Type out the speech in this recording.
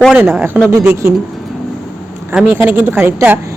পড়ে না, এখন অবধি দেখিনি। আমি এখানে কিন্তু খানিকটা